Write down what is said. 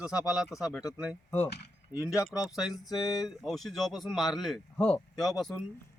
जसा पाला तसा भेटत नाही. हो. इंडिया क्रॉप सायन्सचे औषध जेव्हापासून मारले तेव्हापासून.